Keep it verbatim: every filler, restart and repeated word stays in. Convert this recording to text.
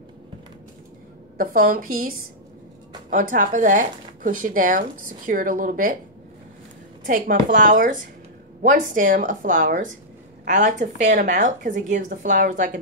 The foam piece on top of that, push it down, secure it a little bit. Take my flowers, one stem of flowers. I like to fan them out because it gives the flowers like a